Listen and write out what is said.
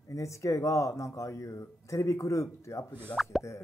NHK がなんかああいうテレビクルーっていうアプリを出してて。